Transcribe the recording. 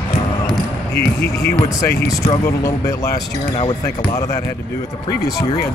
He would say he struggled a little bit last year, and I would think a lot of that had to do with the previous year. He had